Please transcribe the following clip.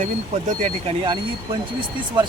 नवीन पद्धत या ठिकाणी आणि ही 25-30 वर्ष.